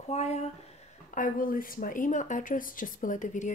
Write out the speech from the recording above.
Inquire. I will list my email address just below the video.